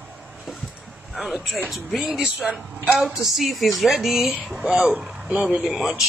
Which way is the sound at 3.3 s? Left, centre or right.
Centre.